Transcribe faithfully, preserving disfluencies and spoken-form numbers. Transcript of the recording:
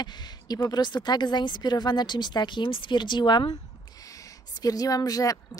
I po prostu tak zainspirowana czymś takim stwierdziłam, stwierdziłam, że